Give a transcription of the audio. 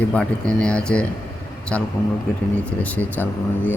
বাটিতে নিয়ে আছে চাল কুমড়ো কেটে নিয়েছিল, সেই চাল কুমড়ো দিয়ে।